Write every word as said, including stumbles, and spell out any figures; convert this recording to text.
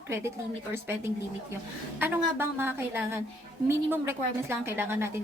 Credit limit or spending limit nyo. Ano nga bang mga kailangan? Minimum requirements lang ang kailangan natin.